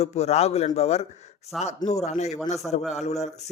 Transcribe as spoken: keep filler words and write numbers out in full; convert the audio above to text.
ராகுல் என்பவர் சாத்னூர் அணை வனசரக அலுவலர்.